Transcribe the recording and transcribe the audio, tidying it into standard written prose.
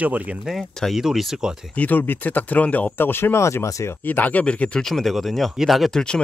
잊어버리겠네. 자, 이 돌 있을 것 같아. 이 돌 밑에 딱 들었는데 없다고 실망하지 마세요. 이 낙엽 이렇게 들추면 되거든요. 이 낙엽 들추면.